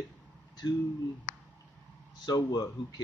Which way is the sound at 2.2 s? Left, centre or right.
Left.